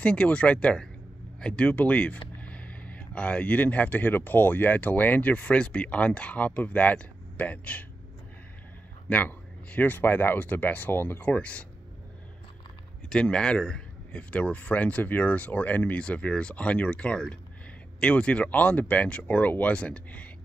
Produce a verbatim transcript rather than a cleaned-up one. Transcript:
Think it was right there. I do believe. Uh, you didn't have to hit a pole. You had to land your Frisbee on top of that bench. Now, here's why that was the best hole in the course. It didn't matter if there were friends of yours or enemies of yours on your card. It was either on the bench or it wasn't.